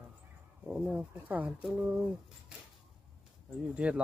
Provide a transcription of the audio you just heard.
โอ้ น่าสงสารจังเลย อยู่ประเทศ